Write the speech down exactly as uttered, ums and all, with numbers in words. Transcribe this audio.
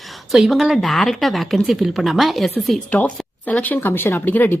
So இவங்கெல்லாம் டேரெக்டாக vacancy fill பண்ணாமல் SSC, staff selection commission அப்படிங்கிற.